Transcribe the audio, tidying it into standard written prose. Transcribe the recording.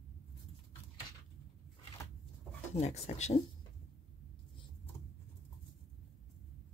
The next section.